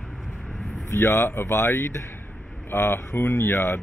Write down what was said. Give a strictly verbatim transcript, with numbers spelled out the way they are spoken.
Via Vaid a Hunyad.